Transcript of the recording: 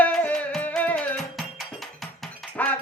ఆ.